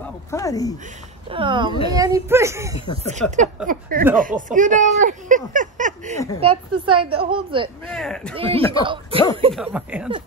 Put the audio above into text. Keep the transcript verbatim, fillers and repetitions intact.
Oh, buddy. Oh, man, he put... Scoot over. No. Scoot over. That's the side that holds it. Man. There you go. I got my hands.